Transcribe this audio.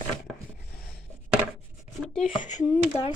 Bir de şunu ders.